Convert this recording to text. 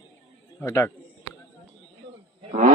Attack.